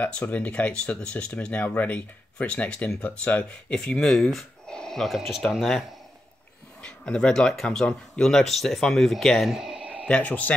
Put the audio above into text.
That sort of indicates that the system is now ready for its next input. So if you move, like I've just done there, and the red light comes on, you'll notice that if I move again, the actual